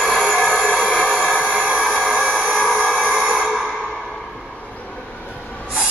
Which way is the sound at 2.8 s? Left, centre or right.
Right.